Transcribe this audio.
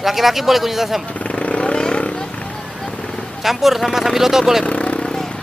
Laki-laki boleh kunyit asam? Boleh. Campur sama sambiloto boleh, Bu? Boleh.